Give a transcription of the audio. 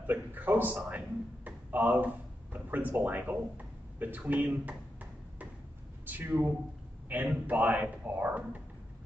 The cosine of the principal angle between 2n by r.